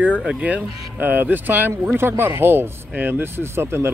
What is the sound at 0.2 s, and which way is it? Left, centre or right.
Speech, centre.